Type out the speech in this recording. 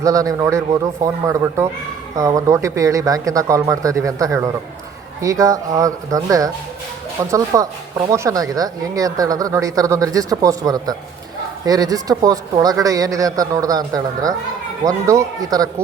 ಮೊದಲೆಲ್ಲ ನೀವು ನೋಡಿರ್ಬೋದು, ಫೋನ್ ಮಾಡಿಬಿಟ್ಟು ಒಂದು OTP ಹೇಳಿ ಬ್ಯಾಂಕಿಂದ ಕಾಲ್ ಮಾಡ್ತಾಯಿದ್ದೀವಿ ಅಂತ ಹೇಳೋರು. ಈಗ ಆ ದಂಧೆ ಒಂದು ಸ್ವಲ್ಪ ಪ್ರಮೋಷನ್ ಆಗಿದೆ. ಹೆಂಗೆ ಅಂತ ಹೇಳಂದರೆ, ನೋಡಿ, ಈ ಥರದ್ದೊಂದು ರಿಜಿಸ್ಟರ್ ಪೋಸ್ಟ್ ಬರುತ್ತೆ. ಈ ರಿಜಿಸ್ಟರ್ ಪೋಸ್ಟ್ ಒಳಗಡೆ ಏನಿದೆ ಅಂತ ನೋಡ್ದ ಅಂತ ಹೇಳಂದ್ರೆ, ಒಂದು ಈ ಥರ.